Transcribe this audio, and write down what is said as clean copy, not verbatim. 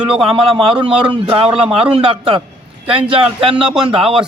लोक आम्हाला मारून मारून ड्रायव्हरला मारून टाकतात, त्यांना पण 10 वर्ष.